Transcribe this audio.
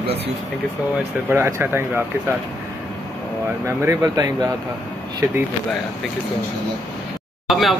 Thank you so much sir, बड़ा अच्छा time रहा आपके साथ और मेमोरेबल टाइम रहा था, शदीद मज़ा आया। Thank you so much. अब मैं।